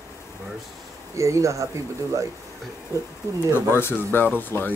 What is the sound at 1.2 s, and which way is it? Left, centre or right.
Speech, right.